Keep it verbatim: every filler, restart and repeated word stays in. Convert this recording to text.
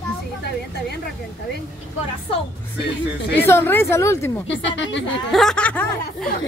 Sí, está bien, está bien, Raquel, está bien. Y corazón. Sí, sí, sí. Y sonrisa al último. Y sonrisa.